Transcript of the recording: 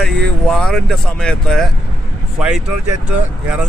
ഈ വാറിന്റെ സമയത്ത് fighter jet.